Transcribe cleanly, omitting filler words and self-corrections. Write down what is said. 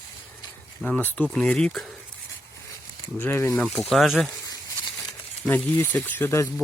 На наступний рік вже він нам покаже. Надіюся, якщо дасть Бог.